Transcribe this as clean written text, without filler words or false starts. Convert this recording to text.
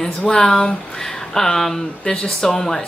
As well. There's just so much.